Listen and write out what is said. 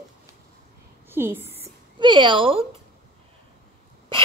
He spilled.